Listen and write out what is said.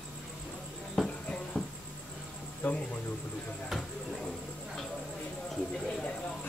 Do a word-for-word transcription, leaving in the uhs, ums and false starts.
Kamu mau dua puluh.